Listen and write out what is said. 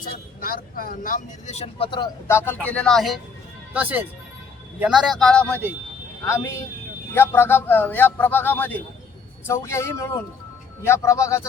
नामनिर्देशन पत्र दाखल केलेलं आहे. तसेच येणाऱ्या काळामध्ये आम्ही या प्रभागामध्ये चौघेही मिळून या प्रभागाचं.